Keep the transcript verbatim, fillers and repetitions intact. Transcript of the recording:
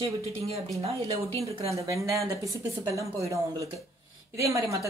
விட்டுட்டீங்க அப்படின்னா இதில் ஒட்டின்னு இருக்கிற அந்த வெண்ணெய் அந்த பிசு பிசுப்பெல்லாம் போயிடும் உங்களுக்கு. இதே மாதிரி மற்ற.